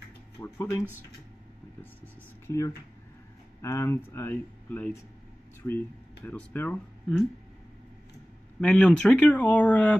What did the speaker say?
4 Puddings. I guess this is clear. And I played 3 Perospero. Mm-hmm. Mainly on trigger or